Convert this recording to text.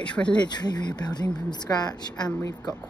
Which we're literally rebuilding from scratch, and we've got quite